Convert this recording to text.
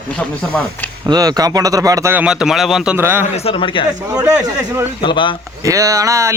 ಅದು ಕಾಂಪೌಂಡ್ ಹತ್ರ ಬ್ಯಾಡ ತಗ, ಮತ್ತೆ ಮಳೆ ಬಂತಂದ್ರ. ಅಲ್ವಾ? ಏ ಅಣ್ಣ.